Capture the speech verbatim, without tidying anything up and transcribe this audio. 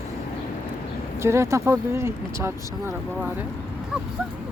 Görək tapa bilirikmi çarpışan arabaları? Tapsaq.